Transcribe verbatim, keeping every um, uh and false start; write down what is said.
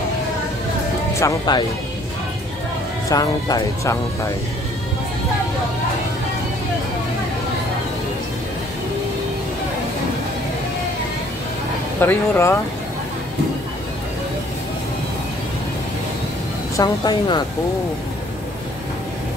Changtai. Changtai, Changtai. Pareho ra. Changtai nga to.